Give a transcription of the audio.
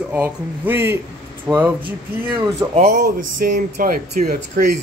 All complete. 12 GPUs, all the same type too. That's crazy.